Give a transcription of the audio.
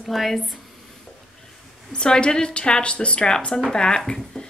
Supplies. So I did attach the straps on the back.